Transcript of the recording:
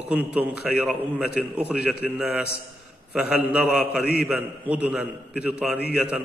وكنتم خير أمة أخرجت للناس، فهل نرى قريبا مدنا بريطانية؟